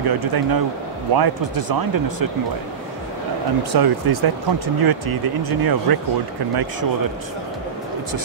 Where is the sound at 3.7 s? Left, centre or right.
Right.